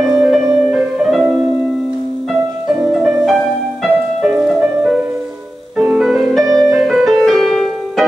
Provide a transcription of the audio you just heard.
(no speech)